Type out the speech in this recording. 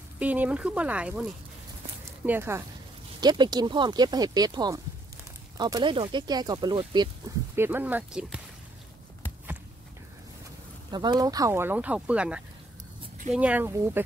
ปีนี้มันคือบ่หลายบ่นี่ เนี่ยค่ะ เก็บไปกินพร้อม เก็บไปให้เป็ดพร้อม เอาไปเลยดอกแก่ๆ ก็เอาไปโลด เป็ดมันมักกิน ระวังรองเท้าอะ รองเท้าเปื้อนน่ะ อย่าย่างบูไป